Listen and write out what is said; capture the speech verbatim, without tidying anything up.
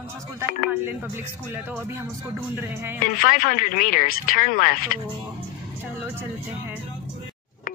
कौन सा स्कूल था? Himalayan public school है, तो अभी हम उसको ढूंढ रहे हैं। In five hundred meters, turn left. तो चलो चलते हैं।